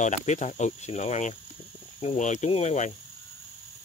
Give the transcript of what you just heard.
Đặt tiếp thôi. Ừ, xin lỗi bạn nha, nó quơ trúng máy quay.